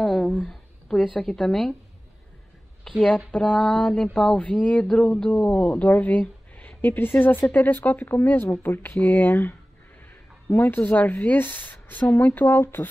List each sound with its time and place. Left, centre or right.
0.2 s a sound: centre
1.2 s a woman's voice: centre
2.9 s a woman's voice: centre; by 8.0 s left
8.0 s speech: left
8.3 s speech: left